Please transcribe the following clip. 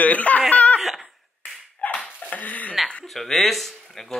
Nah. So this, it goes.